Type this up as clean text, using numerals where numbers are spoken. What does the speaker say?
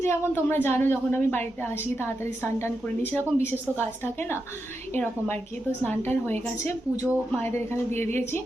যেমন তোমরা জানো, যখন আমি বাড়িতে আসি তাড়াতাড়ি স্নান টান করে নিই, সেরকম বিশেষ তো কাজ থাকে না, এরকম আর কি। তো স্নান টান হয়ে গেছে, পুজো মায়েদের এখানে দিয়ে দিয়েছি।